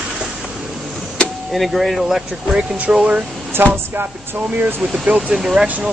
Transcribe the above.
Integrated electric brake controller, telescopic tow mirrors with the built-in directional